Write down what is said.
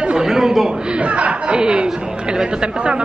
Y el evento está empezando.